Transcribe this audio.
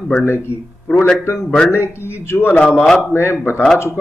बढ़ने की। प्रोलैक्टिन बढ़ने की जो अलामात मैं बता चुका।